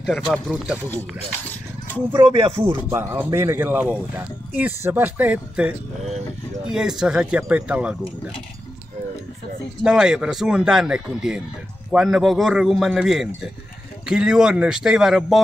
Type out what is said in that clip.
Fa brutta figura. Fu proprio furba, almeno chella vota. Isso partette e essa s'acchiappette alla coda. Na lepre sulo 'ntanno è cuntenta, quanno po' corre comm'a nu viento. Chillu juorno steva.